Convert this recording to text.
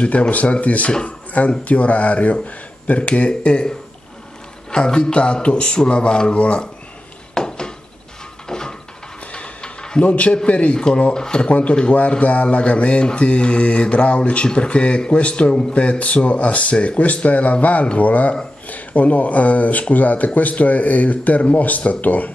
Svitiamo il serrante antiorario perché è avvitato sulla valvola. Non c'è pericolo per quanto riguarda allagamenti idraulici, perché questo è un pezzo a sé. Questa è la valvola, o no, scusate, questo è il termostato.